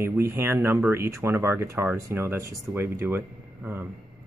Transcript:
We hand number each one of our guitars, you know, that's just the way we do it.